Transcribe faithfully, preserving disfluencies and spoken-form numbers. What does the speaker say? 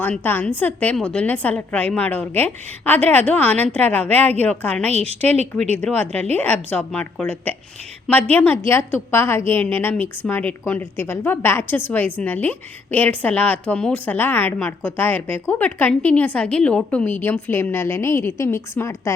ಅಂತ ಅನಿಸುತ್ತೆ ಮೊದಲನೇ ಸಲ ಟ್ರೈ ಮಾಡೋರಿಗೆ. ಆದರೆ ಅದು ಆನಂತರ ರವೆ ಆಗಿರೋ ಕಾರಣ ಎಷ್ಟೇ ಲಿಕ್ವಿಡ್ ಇದ್ದರೂ ಅದರಲ್ಲಿ ಅಬ್ಸಾರ್ಬ್ ಮಾಡ್ಕೊಳ್ಳುತ್ತೆ. ಮಧ್ಯ ಮಧ್ಯ ತುಪ್ಪ ಹಾಗೆ ಎಣ್ಣೆನ ಮಿಕ್ಸ್ ಮಾಡಿ ಇಟ್ಕೊಂಡಿರ್ತೀವಲ್ವ, ಬ್ಯಾಚಸ್ ವೈಸ್ನಲ್ಲಿ ಎರಡು ಸಲ ಅಥವಾ ಮೂರು ಸಲ ಆ್ಯಡ್ ಮಾಡ್ಕೋತಾ ಇರಬೇಕು. ಬಟ್ ಕಂಟಿನ್ಯೂಸ್ ಆಗಿ low to medium ಫ್ಲೇಮ್ನಲ್ಲೇ ಈ ರೀತಿ ಮಿಕ್ಸ್ ಮಾಡ್ತಾ.